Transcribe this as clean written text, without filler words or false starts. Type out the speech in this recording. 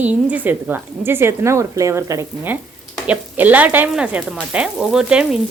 இஞ்சி சேர்த்துக்கலாம். இஞ்சி சேர்த்துனா ஒரு ஃப்ளேவர் கிடைக்குங்க. எல்லா டைமும் நான் சேர்த்த மாட்டேன். ஒவ்வொரு டைம் இஞ்சி.